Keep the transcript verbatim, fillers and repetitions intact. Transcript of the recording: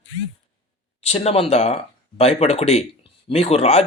చిన్న మంద, భయపడకుడి, మీకు రాజ్య.